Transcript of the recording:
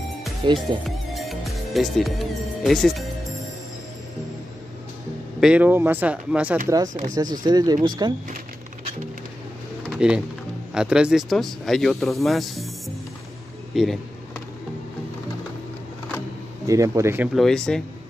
Este, miren, ese es. Pero más atrás, o sea, si ustedes le buscan, miren, atrás de estos hay otros más. Miren. Miren, por ejemplo, ese.